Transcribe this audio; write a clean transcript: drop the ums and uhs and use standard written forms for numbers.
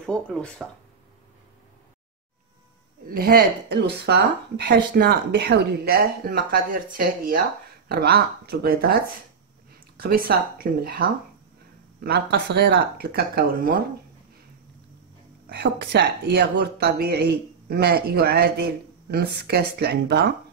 الوصفة. لهاد الوصفة بحاجتنا بحول الله المقادير التالية: 4 البيضات، قبيصه الملحة، معلقه صغيرة الكاكاو المر، حك تاع ياغورت طبيعي ما يعادل نص كاس العنبه.